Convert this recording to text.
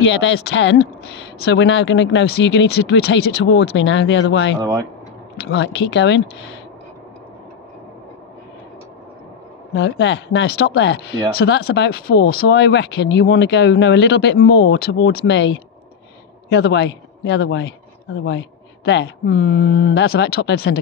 Yeah, there's 10. So we're now going to, no, so you're going to need to rotate it towards me now, the other way. Other way. Right, keep going. No, there. Now stop there. Yeah. So that's about 4. So I reckon you want to go, no, a little bit more towards me. The other way, the other way, the other way. There. That's about top dead centre.